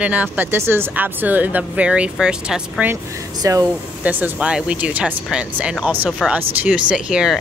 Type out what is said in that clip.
Enough, but this is absolutely the very first test print. So this is why we do test prints, and also for us to sit here.